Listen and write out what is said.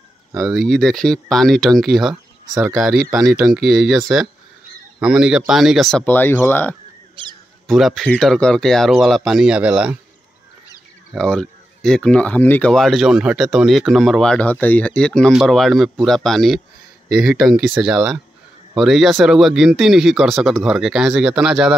और ये देखी पानी टंकी है, सरकारी पानी टंकी। एजे से हमनी के पानी का सप्लाई होला, पूरा फिल्टर करके आरओ वाला पानी आवेला। और हमनी के वार्ड जौन हटे तो एक नंबर वार्ड ह, त एक नंबर वार्ड में पूरा पानी यही टंकी से जाला। और एजा से रउआ गिनती नहीं कर सकत घर के, काहे से कि इतना ज़्यादा।